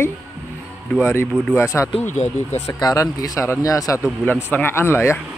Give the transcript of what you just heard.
2021, jadi ke sekarang kisarannya 1 bulan setengahan lah ya.